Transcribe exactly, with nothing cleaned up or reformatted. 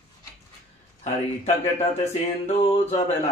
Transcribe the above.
हरि टकटत सिंधु सब।